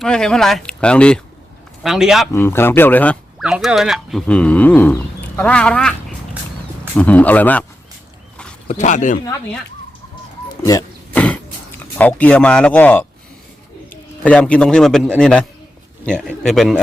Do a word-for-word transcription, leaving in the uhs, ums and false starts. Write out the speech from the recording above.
ไม่เค็มเท่าไหร่ กำลังดี กำลังดีครับ อืมกำลังเปรี้ยวเลยฮะ กำลังเปรี้ยวเลยเนี่ย อือหือ กระท่ากระท่า อื้อหืออร่อยมากรสชาติเนี่ย นะครับอย่างเงี้ย เนี่ย เผาเกียร์มาแล้วก็ พยายามกินตรงที่มันเป็นอันนี้นะเนี่ยที่เป็น